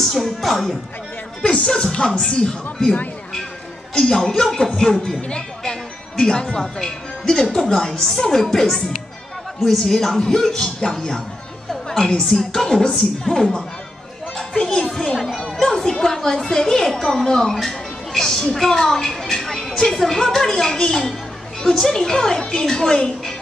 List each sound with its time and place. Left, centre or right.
0.1 s music: centre
1.4 s music: left
1.7 s speech: centre
3.9 s music: left
4.6 s speech: left
11.9 s a woman's voice: left
14.5 s music: centre
15.3 s speech: centre